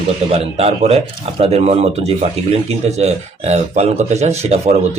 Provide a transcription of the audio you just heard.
করতে পারেন। তারপরে আপনাদের মন মতন যে পাখিগুলি কিনতে পালন করতে চান সেটা পরবর্তী।